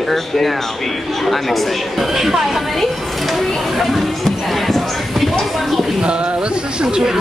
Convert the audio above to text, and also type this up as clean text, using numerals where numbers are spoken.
Earth Now. I'm excited. Hi, how many? Let's listen to it.